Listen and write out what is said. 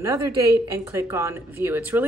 Another date and click on view. It's really